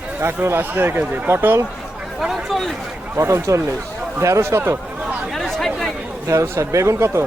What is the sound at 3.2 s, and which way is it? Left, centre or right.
A man's voice, right.